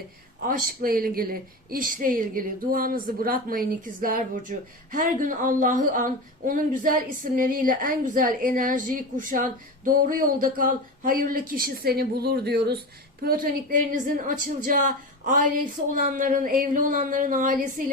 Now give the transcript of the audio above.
Aşkla ilgili, işle ilgili duanızı bırakmayın İkizler Burcu. Her gün Allah'ı an, onun güzel isimleriyle en güzel enerjiyi kuşan, doğru yolda kal, hayırlı kişi seni bulur diyoruz. Platoniklerinizin açılacağı, ailesi olanların, evli olanların ailesiyle